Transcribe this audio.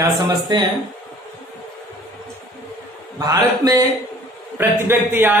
क्या समझते हैं? भारत में प्रति व्यक्ति आय।